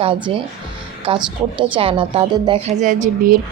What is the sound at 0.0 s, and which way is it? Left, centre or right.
A woman's voice, centre.